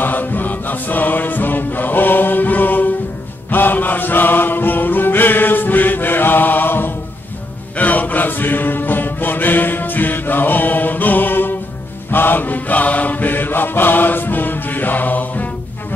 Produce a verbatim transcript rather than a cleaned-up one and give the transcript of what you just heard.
A nações ombro a ombro, a marchar por o mesmo ideal. É o Brasil componente da ONU, a lutar pela paz mundial.